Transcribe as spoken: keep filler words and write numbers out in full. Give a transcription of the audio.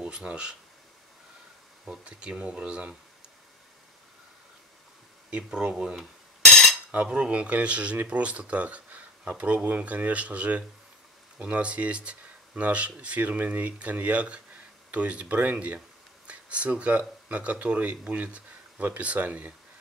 Наш вот таким образом. И пробуем. А пробуем, конечно же, не просто так. А пробуем, конечно же, у нас есть наш фирменный коньяк, то есть бренди, ссылка на который будет в описании.